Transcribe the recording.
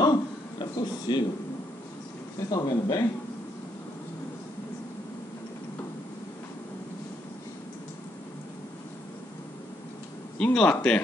Não é possível. Vocês estão vendo bem? Inglaterra.